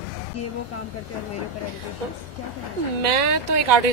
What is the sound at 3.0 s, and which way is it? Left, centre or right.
Speech, right.